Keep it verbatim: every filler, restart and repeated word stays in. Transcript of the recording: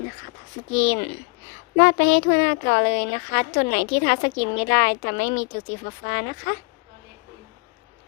นะคะ touch screen วาดไปให้ทั่วหน้าจอเลยนะคะ จุดไหนที่ touch screen ไม่ได้จะไม่มีจุดสีฟ้าๆนะคะ